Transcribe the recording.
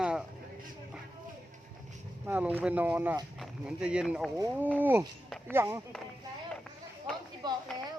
น่าลงไปนอนอ่ะ เหมือนจะเย็น โอ้โห ยัง พร้อมที่บอกแล้ว